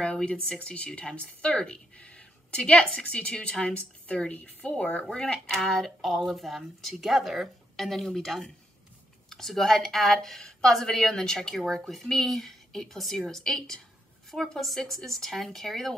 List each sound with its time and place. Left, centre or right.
0.0 s a woman's voice: left
4.3 s a woman's voice: left
5.1 s speech: left
5.5 s speech: centre
5.9 s speech: centre